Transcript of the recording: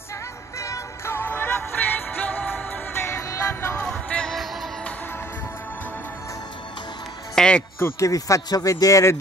Ecco che vi faccio vedere.